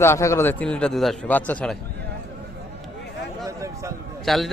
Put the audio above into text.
আশা করা যায় 3 লিটার দুধ আসবে বাচ্চা ছাড়াই। 4 লিটার।